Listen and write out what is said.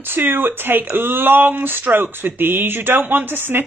To take long strokes with these. You don't want to snip